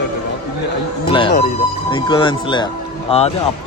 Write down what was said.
അറിയില്ല. എനിക്കൊന്നും മനസ്സിലായ. ആദ്യം.